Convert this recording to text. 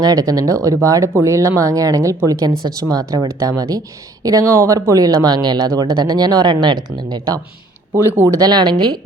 എടുക്കുന്നുണ്ട്. ഒരുപാട് പുളിയുള്ള മാങ്ങയാണെങ്കിൽ പുളിക്കനുസരിച്ച് മാത്രം എടുത്താൽ മതി. ഇതങ്ങ് ഓവർ പുളിയുള്ള മാങ്ങയല്ല, അതുകൊണ്ട് തന്നെ ഞാൻ ഒരെണ്ണം എടുക്കുന്നുണ്ട് കേട്ടോ. പുളി കൂടുതലാണെങ്കിൽ